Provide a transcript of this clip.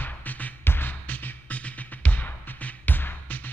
(no speech)